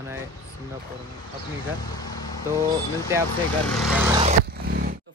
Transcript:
है सिंगापुर में अपने घर, तो मिलते हैं आपसे घर में। तो।